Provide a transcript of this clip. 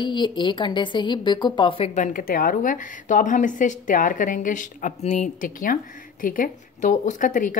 ये एक अंडे से ही बिल्कुल परफेक्ट बन के तैयार हुआ है। तो अब हम इससे तैयार करेंगे अपनी टिक्कियाँ, ठीक है। तो उसका तरीका।